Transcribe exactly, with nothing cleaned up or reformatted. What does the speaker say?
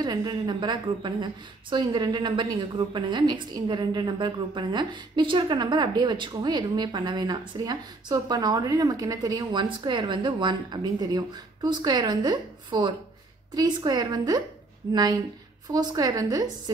ரெண்டு ரெண்டு நம்பராக குரூப் பண்ணுங்கள். ஸோ இந்த ரெண்டு நம்பர் நீங்கள் குரூப் பண்ணுங்கள். நெக்ஸ்ட் இந்த ரெண்டு நம்பர் குரூப் பண்ணுங்கள். மிச்சம் இருக்க நம்பர் அப்படியே வச்சுக்கோங்க, எதுவுமே பண்ண வேணாம். சரியா? ஸோ இப்போ நான் ஆல்ரெடி நமக்கு என்ன தெரியும், ஒன் ஸ்கொயர் வந்து ஒன் அப்படின்னு தெரியும், டூ ஸ்கொயர் வந்து four, three square வந்து nine, four square வந்து.